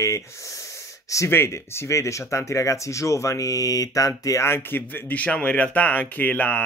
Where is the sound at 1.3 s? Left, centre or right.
Left.